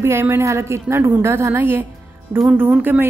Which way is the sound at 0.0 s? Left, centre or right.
Right.